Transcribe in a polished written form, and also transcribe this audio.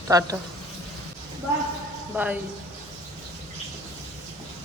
Tata, bye.